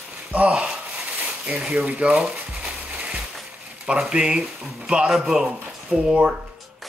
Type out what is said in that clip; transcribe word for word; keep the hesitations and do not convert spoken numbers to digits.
Oh, and here we go. Bada bing, bada boom. Four.